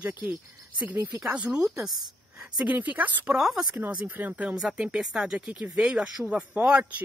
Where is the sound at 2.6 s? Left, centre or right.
Centre.